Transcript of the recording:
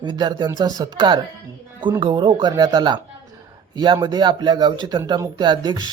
विद्यार्थ्यांचा सत्कार, गुणगौरव करण्यात आला. यामध्ये आपल्या गावचे तंटामुक्ती अध्यक्ष.